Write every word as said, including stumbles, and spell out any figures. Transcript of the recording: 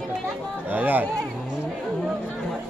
Ayan.